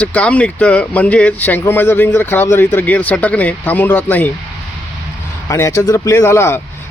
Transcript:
काम निघतं. म्हणजेच सिंक्रोनायझर रिंग जर खराब झाली तर गेअर सटकणे, थांबून राहत नाही. आणि याच्यात जर प्ले झाला.